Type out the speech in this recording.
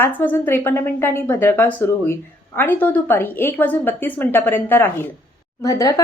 5 वाजून 53 मिनिटांनी भद्रकाळ सुरू होईल आणि तो दुपारी 1 वाजून 32 मिनिटापर्यंत राहील. भद्रकाळ.